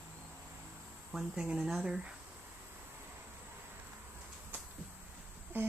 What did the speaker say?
One thing and another.